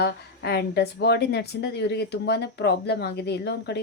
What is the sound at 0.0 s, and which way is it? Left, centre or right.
Speech, left.